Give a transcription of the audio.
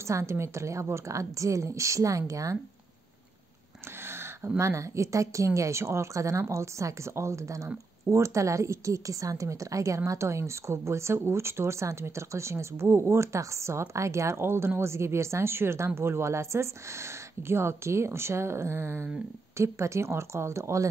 Santimetrli оборка отдельно ishlangan. Mana etak kengayishi orqadan ham 6-8, oldidan ham, o'rtalari 2-2 santimetr. Agar matoyingiz ko'p bo'lsa, 3-4 santimetr qilishingiz, bu o'rta hisob. Agar oldini o'ziga bersangiz, shu yerdan bo'lib olasiz yoki o'sha teppa teng orqa oldi.